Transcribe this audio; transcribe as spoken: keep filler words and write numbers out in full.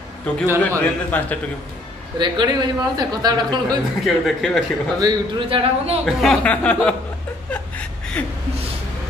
ଟୋକି ଟ୍ରେନରେ ପାଞ୍ଚଟା ଟୋକି। ରେକର୍ଡିଂ ଅଛି, ସେ କଥା ଗୁଡ଼ା କଣ କହୁଛୁ? ଦେଖେଇବା। ଆମେ ୟୁଟ୍ୟୁବରେ ଛାଡ଼ା ହବ ନା କଣ?